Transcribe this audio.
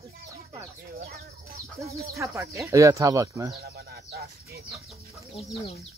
Das ist Tabak, gell? Ja, Tabak, ne? Oh ja.